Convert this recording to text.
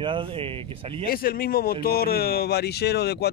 Que salía. Es el mismo motor varillero de 4.